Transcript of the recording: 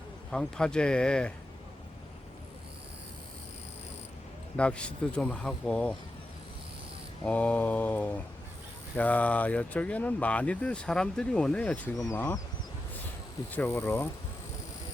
방파제에 낚시도 좀 하고, 자, 이쪽에는 많이들 사람들이 오네요, 지금은. 이쪽으로.